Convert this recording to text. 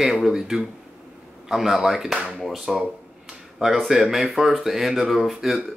Can't really do, I'm not liking it no more. So, like I said, May 1st, the end of the